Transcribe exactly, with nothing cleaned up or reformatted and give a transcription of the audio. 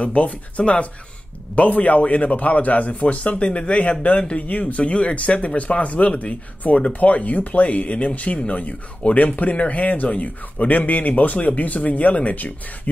Both sometimes both of y'all will end up apologizing for something that they have done to you. So you're accepting responsibility for the part you played in them cheating on you, or them putting their hands on you, or them being emotionally abusive and yelling at you. You.